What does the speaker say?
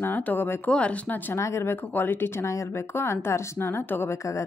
ತೊಗೋಬೇಕು. ಅರಿಶಿನ ಚೆನ್ನಾಗಿರಬೇಕು, ಕ್ವಾಲಿಟಿ ಚೆನ್ನಾಗಿರಬೇಕು ಅಂತ ಅರಿಶಿನ ತೊಗೋಬೇಕಾಗತ್ತೆ.